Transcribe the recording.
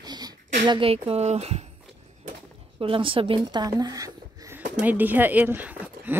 Ilagay ko lang sa bintana. May DHL.